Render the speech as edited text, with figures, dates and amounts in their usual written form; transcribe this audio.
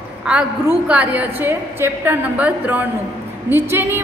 આ ગૃહ કાર્ય છે ચેપ્ટર નંબર 3નું. નીચેની